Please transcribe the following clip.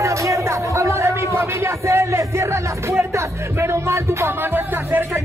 Mierda, habla de mi familia, se le cierran las puertas. Menos mal tu mamá no está cerca.